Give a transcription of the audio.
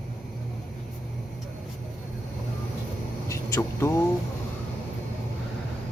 뒤쪽도.